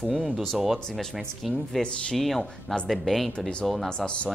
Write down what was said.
Fundos ou outros investimentos que investiam nas debêntures ou nas ações.